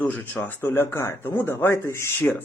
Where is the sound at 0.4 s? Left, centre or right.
Left.